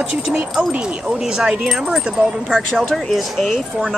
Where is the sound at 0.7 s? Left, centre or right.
Right.